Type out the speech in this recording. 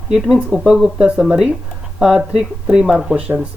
It means Upagupta summary, 3 mark questions.